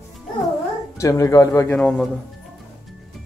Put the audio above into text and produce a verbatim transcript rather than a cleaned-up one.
Cemre galiba gene olmadı.